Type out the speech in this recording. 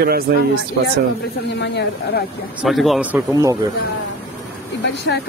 Разные есть по ценам. Я обратила внимание, раки. Смотри, главное, сколько много их. Да. И большая.